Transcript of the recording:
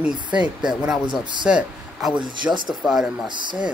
Me think that when I was upset, I was justified in my sin.